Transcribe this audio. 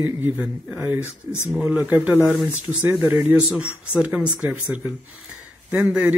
Given. Small capital R means to say the radius of circumscribed circle. Then the area.